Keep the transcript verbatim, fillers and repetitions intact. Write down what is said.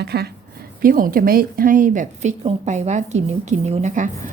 นะคะ พี่หงจะไม่ให้แบบ fix ลงไปว่ากี่นิ้วกี่นิ้วนะคะ